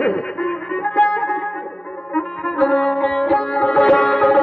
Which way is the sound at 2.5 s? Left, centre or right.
Centre.